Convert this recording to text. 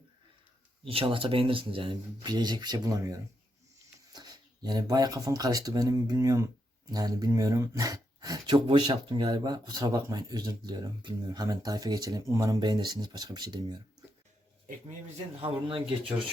İnşallah da beğenirsiniz yani. Bilecek bir şey bulamıyorum. Yani bayağı kafam karıştı benim, bilmiyorum. Yani bilmiyorum. Çok boş yaptım galiba. Kusura bakmayın, özür diliyorum. Bilmiyorum. Hemen tarife geçelim. Umarım beğenirsiniz. Başka bir şey demiyorum. Ekmeğimizin hamuruna geçiyoruz.